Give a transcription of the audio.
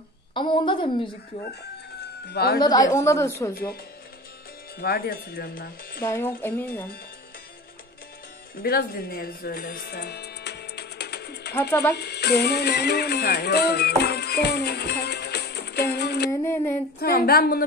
Ama onda da müzik yok. Onda da Vardı diye hatırlıyorum. Onda da söz yok. Var diye hatırlıyorum ben. Ben yok, eminim. Biraz dinleriz öyleyse. Hatta bak. Ha, yok öyle. Tamam, ben bunu.